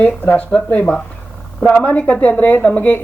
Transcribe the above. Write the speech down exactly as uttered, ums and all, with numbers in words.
ರಾಷ್ಟ್ರ ಪ್ರೇಮ. ಪ್ರಾಮಾಣಿಕತೆ ಅಂದರೆ ನಮಗೆ.